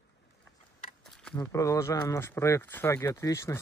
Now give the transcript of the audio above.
Мы продолжаем наш проект «Шаги от вечности».